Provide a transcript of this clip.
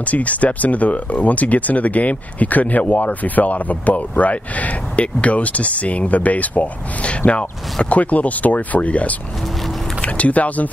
Once he gets into the game, he couldn't hit water if he fell out of a boat, right? It goes to seeing the baseball. Now, a quick little story for you guys.